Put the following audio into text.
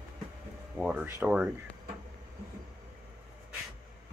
Water storage.